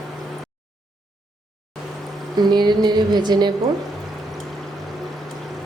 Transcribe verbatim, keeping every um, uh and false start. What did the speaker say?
নেড়ে নেড়ে ভেজে নেব।